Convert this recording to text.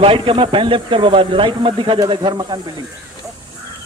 Wide camera pan left कर बाबा, right मत दिखा ज्यादा, घर मकान बिल्डिंग।